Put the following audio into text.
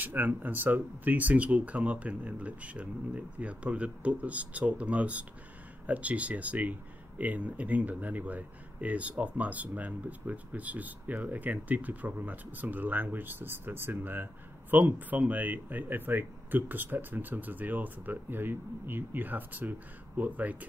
And so these things will come up in literature, and probably the book that's taught the most at GCSE in England anyway is Of Mice and Men, which is, again, deeply problematic with some of the language that's in there from a very good perspective in terms of the author, but you have to work very